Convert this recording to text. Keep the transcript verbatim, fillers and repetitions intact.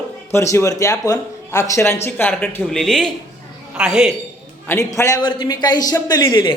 फरशीवरती आपण अक्षरांची कार्ड ठेवलेली आहेत आणि फळ्यावरती मी काही शब्द लिहिलेले आहेत.